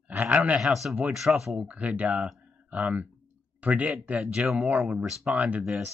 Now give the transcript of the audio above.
I don't know how Savoy Truffle could predict that Joe Moore would respond to this.